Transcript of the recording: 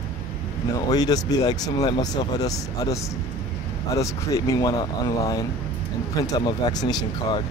You know, or you just be like someone like myself. I just create me one online and print out my vaccination card.